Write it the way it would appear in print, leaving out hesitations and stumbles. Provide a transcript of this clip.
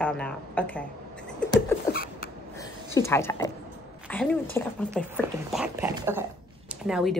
Now. Okay. She tie-tie. I haven't even taken off my freaking backpack. Okay. Now we do.